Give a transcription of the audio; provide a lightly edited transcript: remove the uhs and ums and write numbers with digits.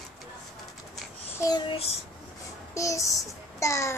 Here's is the.